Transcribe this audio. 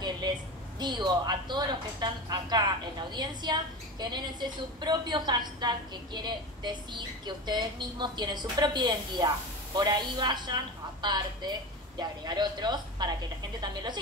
Que les digo a todos los que están acá en la audiencia, genérense su propio hashtag, que quiere decir que ustedes mismos tienen su propia identidad. Por ahí vayan, aparte de agregar otros, para que la gente también lo siga.